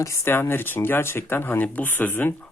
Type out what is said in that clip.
İsteyenler için gerçekten hani bu sözün